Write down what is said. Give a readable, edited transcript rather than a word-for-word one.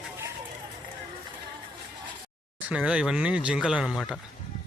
కదా, ఇవన్నీ జింకలు అన్నమాట.